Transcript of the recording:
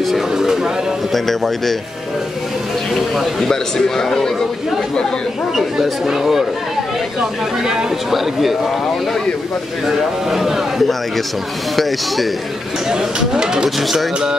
I think they right there. You better see what I order. You better see what I order. What you about to get? I don't know yet. We about to figure it out. You might get some fat shit. What you say?